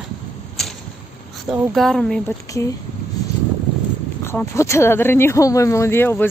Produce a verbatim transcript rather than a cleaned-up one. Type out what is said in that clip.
Вақт об гарм мебуд, ки хомпота дар даруни об мемонди.